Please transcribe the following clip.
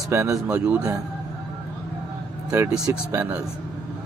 Panels मौजूद हैं, 36 panels.